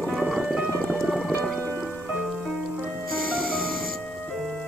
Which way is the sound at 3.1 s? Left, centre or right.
Centre.